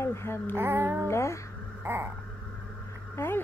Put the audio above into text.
Alhamdulillah.